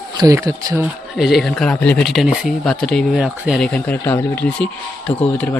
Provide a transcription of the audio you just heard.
তো দেখতে পাচ্ছ এই যে এখানকার আপেলের পেটিটা নিছি, বাচ্চাটা এইভাবে রাখছি, আর এখানকার একটা আপেলের পেটি নিছি। তো কবুতরের।